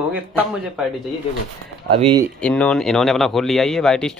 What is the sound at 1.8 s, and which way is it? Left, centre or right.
Speech, centre.